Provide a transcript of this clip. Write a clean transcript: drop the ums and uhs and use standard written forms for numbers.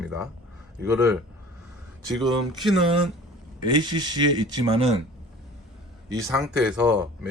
이거를 지금 키는 ACC에 있지만은 이 상태에서.